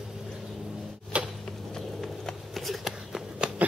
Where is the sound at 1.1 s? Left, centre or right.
Right.